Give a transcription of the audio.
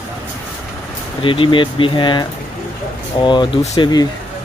Readymade भी हैं और दूसरे भी।